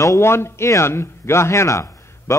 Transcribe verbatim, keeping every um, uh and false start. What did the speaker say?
No one in Gehenna. But